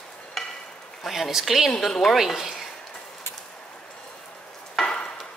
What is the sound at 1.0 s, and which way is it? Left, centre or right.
Speech, centre.